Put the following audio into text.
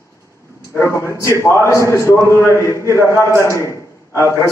మీరు ఒక మంచి పాలిష్డ్ స్టోన్ చూడండి, ఎన్ని రకాల దాన్ని.